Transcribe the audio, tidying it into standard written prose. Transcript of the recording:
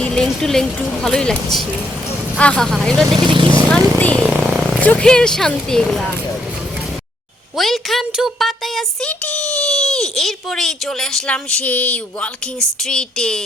লেংটু লেংটু ভালোই লাগছে। আহা হা, এগুলো দেখে দেখি শান্তি, চোখের শান্তি এগুলা। Welcome to Pattaya city. এরপরেই চলে আসলাম সেই ওয়াকিং স্ট্রিটে।